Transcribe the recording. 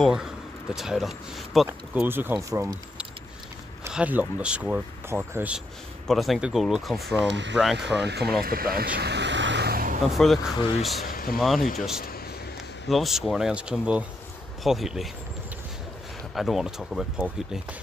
For the title. But the goals will come from, I'd love him to score Parkhouse, but I think the goal will come from Ryan Kern coming off the bench. And for the Crues, the man who just loves scoring against Cloonville, Paul Heatley. I don't want to talk about Paul Heatley.